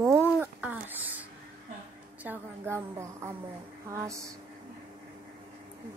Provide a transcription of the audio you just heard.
Among Us. Cara gambar Among Us.